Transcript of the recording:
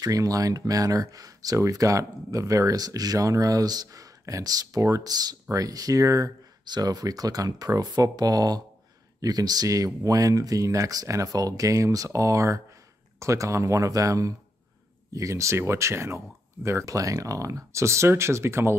Streamlined manner. So we've got the various genres and sports right here. So if we click on pro football, you can see when the next NFL games are. Click on one of them, you can see what channel they're playing on. So search has become a